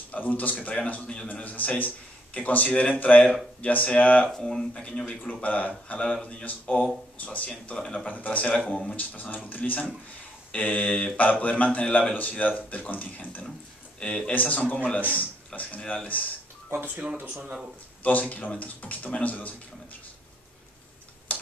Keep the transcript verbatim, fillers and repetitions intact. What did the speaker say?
Adultos que traigan a sus niños menores de seis, que consideren traer ya sea un pequeño vehículo para jalar a los niños o su asiento en la parte trasera, como muchas personas lo utilizan, eh, para poder mantener la velocidad del contingente, ¿no? Eh, esas son como las, las generales. ¿Cuántos kilómetros son la ruta? doce kilómetros, un poquito menos de doce kilómetros.